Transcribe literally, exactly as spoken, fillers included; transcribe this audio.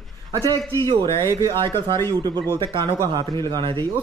अच्छा एक चीज और है, एक आजकल सारे यूट्यूबर बोलते हैं कानों का हाथ नहीं लगाना चाहिए।